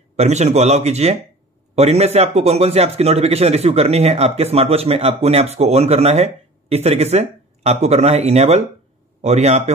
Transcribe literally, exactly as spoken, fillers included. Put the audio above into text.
Permission को allow कीजिए। और इनमें से आपको कौन कौन से ऐप्स की नोटिफिकेशन रिसीव करनी है आपके स्मार्ट वॉच में, आपको उन ऐप्स को ऑन करना है। इस तरीके से आपको करना है इनेबल और यहाँ पे।